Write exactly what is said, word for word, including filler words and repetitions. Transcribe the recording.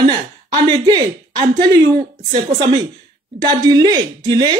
And again, I'm telling you, Sekosami, that delay, delay.